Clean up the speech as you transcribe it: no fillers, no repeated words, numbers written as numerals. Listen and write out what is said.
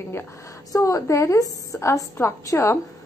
India. So there is a structure.